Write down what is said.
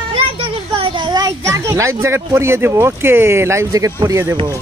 Life jacket পরিয়ে দেবো। ওকে, life jacket পরিয়ে দেবো।